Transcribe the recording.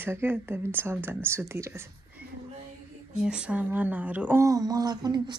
सक्यो, त्यही पनि सबजना सुतिरहेछ। यहाँ सामानहरू। अँ, मलाई पनि।